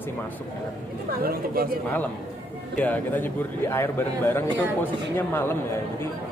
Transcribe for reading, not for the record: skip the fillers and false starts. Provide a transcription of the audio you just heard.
Masuk ya. Malam. Ya, kita nyebur di air bareng-bareng itu posisinya malam ya. Jadi.